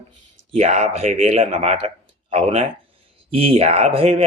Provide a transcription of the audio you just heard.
50,000 అన్నమాట. అవునా? ఈ 50,000.